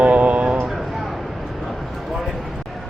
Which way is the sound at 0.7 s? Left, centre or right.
Centre.